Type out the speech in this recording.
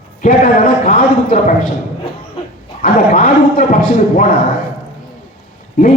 கேட்டாங்கன்னா காது குத்துற ஃபங்க்ஷன். அந்த காது குத்துற ஃபங்க்ஷனுக்கு போனா நீங்க.